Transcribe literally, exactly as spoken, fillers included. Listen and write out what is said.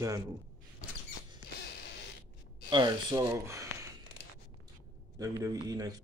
Channel. Alright, so W W E next.